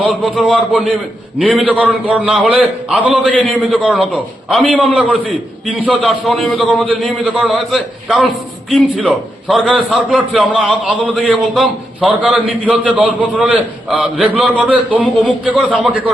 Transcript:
10 বছর হওয়ার পর নিয়মিতকরণ না হলে আদালতে গিয়ে নিয়মিতকরণ হতো। আমি মামলা করেছি, 300-400 অনিয়মিত কর্মচারী নিয়মিতকরণ হয়েছে, কারণ স্কিম ছিল, সরকারের সার্কুলার ছিল। আমরা আদালতে গিয়ে বলতাম সরকারের নীতি হচ্ছে 10 বছর হলে রেগুলার করবে, অমুককে করেছে, আমাকে করে।